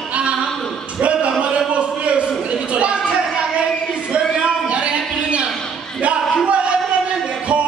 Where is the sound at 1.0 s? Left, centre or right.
Right.